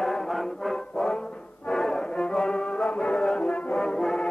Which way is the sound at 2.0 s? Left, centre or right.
Centre.